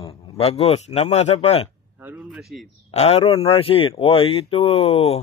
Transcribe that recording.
Bagus. Nama siapa? Harun Rashid. Harun Rashid. Wah, itu.